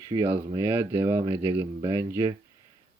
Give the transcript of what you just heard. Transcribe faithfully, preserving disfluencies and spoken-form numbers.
Yazmaya devam edelim bence.